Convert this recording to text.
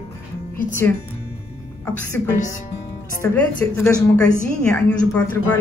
Видите, обсыпались. Представляете, это даже в магазине они уже поотрывали.